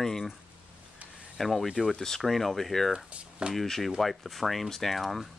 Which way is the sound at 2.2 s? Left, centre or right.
Centre.